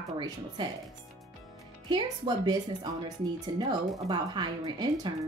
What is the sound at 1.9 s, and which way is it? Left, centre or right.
Speech, centre.